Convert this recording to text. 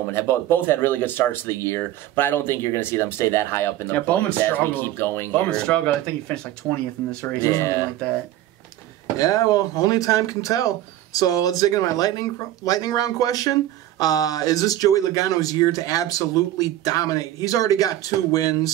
Bowman have both had really good starts to the year, but I don't think you're going to see them stay that high up in the points as we keep going. Bowman struggled. I think he finished like 20th in this race or something like that. Yeah, well, only time can tell. So let's dig into my lightning round question. Is this Joey Logano's year to absolutely dominate? He's already got 2 wins.